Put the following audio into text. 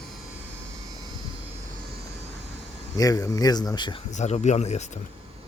Nie wiem, nie znam się, zarobiony jestem.